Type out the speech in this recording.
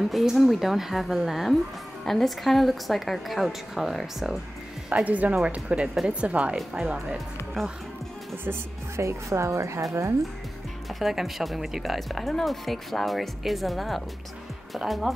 Even we don't have a lamp, and this kind of looks like our couch color, so I just don't know where to put it, but it's a vibe. I love it. Oh, this is fake flower heaven. I feel like I'm shopping with you guys, but I don't know if fake flowers is allowed, but I love